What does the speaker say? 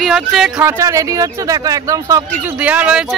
হচ্ছে খাঁচা রেডি হচ্ছে, দেখো একদম সবকিছু দেয়া রয়েছে।